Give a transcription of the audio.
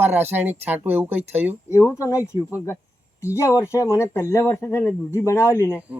રાસાયણિક છાંટું એવું કંઈ થયું? એવું તો નહીં થયું, પણ ત્રીજા વર્ષે મને પહેલે વર્ષે છે ને દૂધી બનાવેલી ને.